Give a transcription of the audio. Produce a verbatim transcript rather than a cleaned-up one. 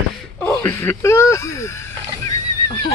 Oh.